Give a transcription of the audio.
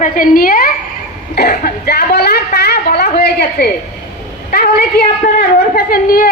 Fashion নিয়ে যা বলার তা বলা হয়ে গেছে। তাহলে কি আপনারা রোড ফ্যাশন নিয়ে?